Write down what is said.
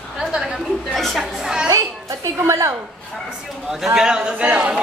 Ano talaga, midterm? Ay, shucks. Eh, ba't kayo gumalaw? Tapos yung Oh, don't galaw, don't galaw.